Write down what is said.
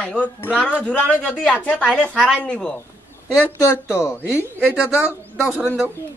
ওই পুরানো ঝুরানো যদি আছে তাহলে সারাই নিব। এই তো এইটা দাও দাও, সারান দাও।